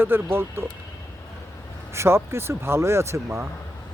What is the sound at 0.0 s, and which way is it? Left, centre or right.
Speech, right.